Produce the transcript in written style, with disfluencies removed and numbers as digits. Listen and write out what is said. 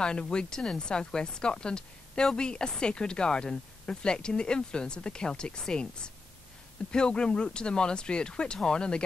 Town of Wigtown in southwest Scotland, there will be a sacred garden reflecting the influence of the Celtic saints. The pilgrim route to the monastery at Whithorn on the